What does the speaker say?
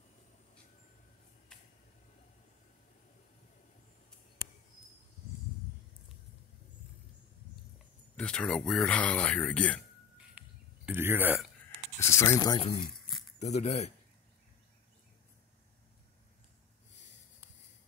Just heard a weird howl out here again. Did you hear that? It's the same thing from the other day.